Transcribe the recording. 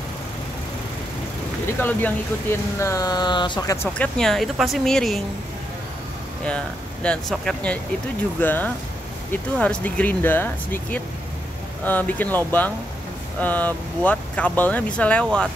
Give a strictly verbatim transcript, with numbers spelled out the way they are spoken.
Jadi kalau dia ngikutin uh, soket-soketnya itu pasti miring ya. Dan soketnya itu juga itu harus digerinda sedikit, uh, bikin lobang uh, buat kabelnya bisa lewat.